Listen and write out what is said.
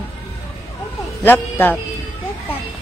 Laptop.